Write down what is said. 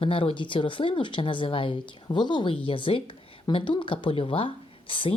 В народі цю рослину ще називають воловий язик, медунка польова,